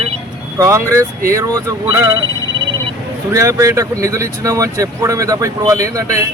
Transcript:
కాంగ్రెస్ ఏ రోజు కూడా సూర్యాపేటకు నిధులు ఇచ్చినాము అని చెప్పుకోవడమే తప్ప ఇప్పుడు వాళ్ళు ఏంటంటే.